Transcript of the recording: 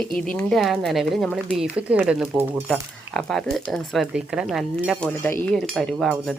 ഇതിന്റെ ആ നനവിൽ നമ്മൾ ബീഫ് കേടൊന്ന് പോകും കേട്ടോ. അപ്പോൾ അത് ശ്രദ്ധിക്കണം. നല്ല പോലെ ഈ ഒരു പരുവാവുന്നത്.